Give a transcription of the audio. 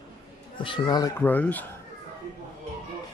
The Xirallic Rose.